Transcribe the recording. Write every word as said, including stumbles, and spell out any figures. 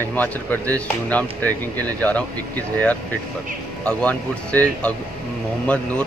Himachal Pradesh यूनाम trekking के लिए जा रहा हूँ इक्कीस हज़ार फीट पर। अगवानपुर से मोहम्मद नूर।